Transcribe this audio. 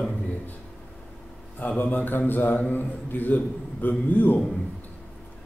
Geht. Aber man kann sagen, diese Bemühungen,